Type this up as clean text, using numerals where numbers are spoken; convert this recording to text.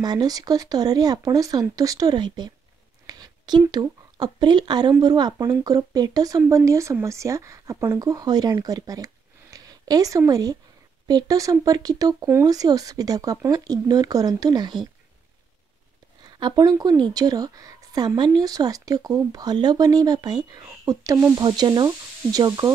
ମାନସିକ ସ୍ତରରେ ଆପଣ ସନ୍ତୁଷ୍ଟ ରହିବେ। କିନ୍ତୁ ଅପ୍ରିଲ ଆରମ୍ଭରୁ ଆପଣଙ୍କର ପେଟ ସମ୍ବନ୍ଧୀୟ ସମସ୍ୟା ଆପଣଙ୍କୁ ହଇରାଣ କରିପାରେ। ଏ ସମୟରେ ପେଟ ସମ୍ପର୍କିତ କୌଣସି ଅସୁବିଧାକୁ ଆପଣ ଇଗ୍ନୋର କରନ୍ତୁ ନାହିଁ। ଆପଣଙ୍କୁ ନିଜର ସାମାନ୍ୟ ସ୍ୱାସ୍ଥ୍ୟକୁ ଭଲ ବନେଇବା ପାଇଁ ଉତ୍ତମ ଭୋଜନ, ଯୋଗ।